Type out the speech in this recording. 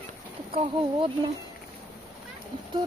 Така голодна. Тут.